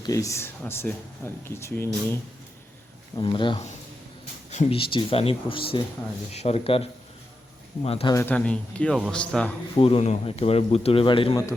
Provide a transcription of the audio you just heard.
Case আছে, আর কিছুই নেই। আমরা বৃষ্টির পানি পড়ছে, আর সরকার মাথা ব্যথা নেই। কি অবস্থা, পুরনো একেবারে ভুতুড়ে বাড়ির মতো।